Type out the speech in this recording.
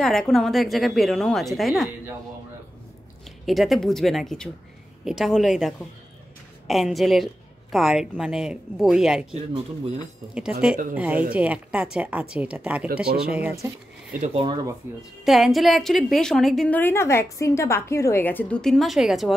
আর এখন আমাদের এক জায়গায় বেরোনোও আছে, তাই না? এটাতে বুঝবে না কিছু। এটা হলো এই দেখো অ্যাঞ্জেলের কার্ড, মানে বই আর কি। নতুন বই জানিস তো এটাতে। হ্যাঁ, এই যে একটা আছে এটাতে, আগেরটা শেষ হয়ে গেছে, এটা করোনাটা বাকি আছে। তো অ্যাঞ্জেলের অ্যাকচুয়ালি বেশ অনেক দিন ধরেই না ভ্যাকসিনটা বাকি রয়ে গেছে, 2-3 মাস হয়ে গেছে।